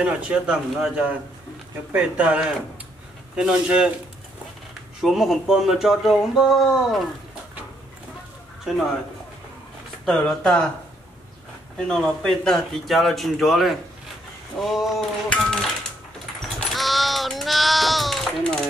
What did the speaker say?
Nó chia tầm nó cho nó bê ta này thế nó chơi số một không bom nó cho đâu không bao thế nó tờ nó ta thế nó bê ta thì cha là chín chó lên ô. Oh no. Thế này.